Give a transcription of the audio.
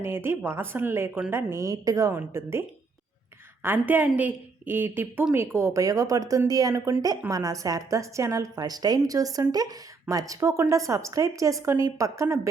అనేది వాసన లేకుండా నీట్గా ఉంటుంది. అంతే అండి. ఈ టిప్పు మీకు ఉపయోగపడుతుంది అనుకుంటే మన శారదాస్ channel first time చూస్తుంటే మర్చిపోకుండా సబ్స్క్రైబ్ చేసుకొని పక్కన.